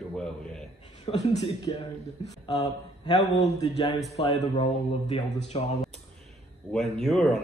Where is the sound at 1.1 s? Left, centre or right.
Left.